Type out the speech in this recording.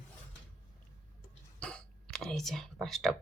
এই যে পাশটা।